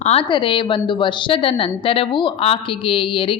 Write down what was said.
ಆದರೆ ಒಂದು ವರ್ಷದ ನಂತರವೂ ಆಕೆಗೆ ಹೆರಿಗೆ.